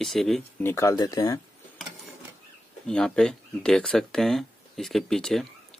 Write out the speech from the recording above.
इसे भी निकाल देते हैं। यहाँ पे देख सकते हैं इसके पीछे।